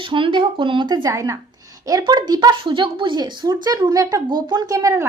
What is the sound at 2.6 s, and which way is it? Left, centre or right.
Speech, right.